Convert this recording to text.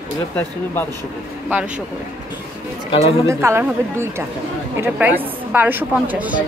এটার প্রাইস হবে 1200 করে। 1200 করে। এটার মধ্যে কালার হবে দুইটা। এটা প্রাইস 1250।